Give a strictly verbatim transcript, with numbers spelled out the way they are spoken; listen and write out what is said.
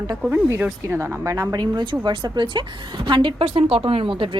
Contact করবেন ভিডিওর স্ক্রিনে দেওয়া নাম্বার নাম্বার ইম রয়েছে, হোয়াটসঅ্যাপ রয়েছে। হান্ড্রেড পার্সেন্ট কটনের মধ্যে।